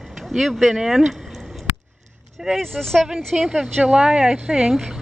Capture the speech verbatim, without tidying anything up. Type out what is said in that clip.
You've been in. Today's the seventeenth of July, I think.